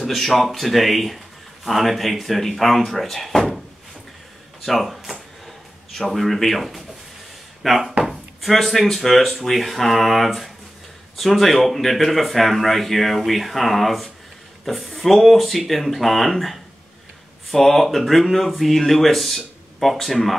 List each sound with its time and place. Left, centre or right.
0.0 s speech: centre
4.6 s speech: centre